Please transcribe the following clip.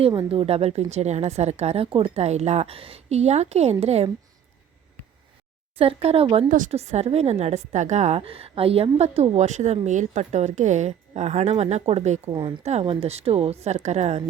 ಒಂದು ಡಬಲ್ ಪಿಂಚಣಿ ಹಣ ಸರ್ಕಾರ ಕೊಡ್ತಾ ಇಲ್ಲ. ಯಾಕೆ ಅಂದರೆ, ಸರ್ಕಾರ ಒಂದಷ್ಟು ಸರ್ವೆನ ನಡೆಸಿದಾಗ 80 ವರ್ಷದ ಮೇಲ್ಪಟ್ಟವ್ರಿಗೆ ಹಣವನ್ನು ಕೊಡಬೇಕು ಅಂತ ಒಂದಷ್ಟು ಸರ್ಕಾರ.